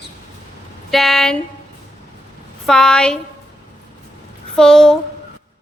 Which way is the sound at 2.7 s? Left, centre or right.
Centre.